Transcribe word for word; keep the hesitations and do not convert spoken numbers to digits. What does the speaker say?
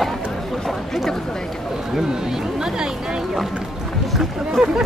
入ったことないけど。まだいないよ。